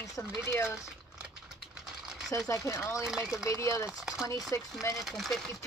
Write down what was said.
Some videos. Says I can only make a video that's 26 minutes and 53